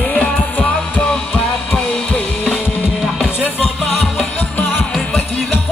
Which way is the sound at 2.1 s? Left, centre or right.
Left.